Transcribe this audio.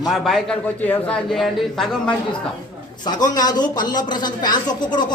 మా బావి కాడికి వచ్చి వ్యవసాయం చేయండి, సగం పంచిస్తాం. సగం కాదు, పల్లవి ప్రశాంత్ ఫ్యాన్స్ ఒక్కొక్కడు.